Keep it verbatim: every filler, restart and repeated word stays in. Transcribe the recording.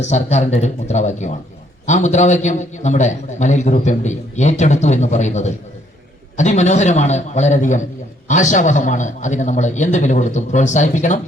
സർക്കാരിന്റെ ഒരു മുദ്രാവാക്യമാണ്. ആ മുദ്രാവാക്യം നമ്മുടെ മലയിൽ group M D ഏറ്റെടുത്തു എന്ന് പറയുന്നത് അതിമനോഹരമാണ്, വളരെയധികം ആശാവഹമാണ്. അതിനെ നമ്മൾ എന്ത് വില കൊടുത്തും പ്രോത്സാഹിപ്പിക്കണം.